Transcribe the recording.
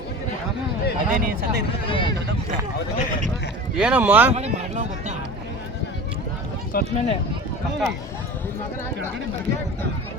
ಏನಮ್ಮ? ಮೇಲೆ.